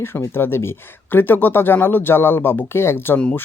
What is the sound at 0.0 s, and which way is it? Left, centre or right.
Speech, left.